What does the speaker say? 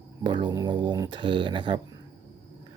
บรมวงศ์เธอนะครับ